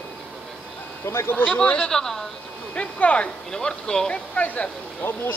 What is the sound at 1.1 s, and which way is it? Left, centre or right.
Speech, left.